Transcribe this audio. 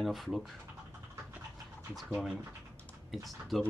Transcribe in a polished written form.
Of look. It's double.